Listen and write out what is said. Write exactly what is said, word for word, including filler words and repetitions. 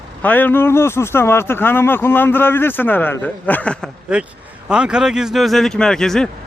Hayırlı uğurlu olsun ustam, artık hanıma kullandırabilirsin herhalde. Peki. Ankara Gizli Özellik Merkezi.